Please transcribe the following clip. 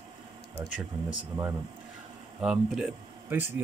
triggering this at the moment. But it basically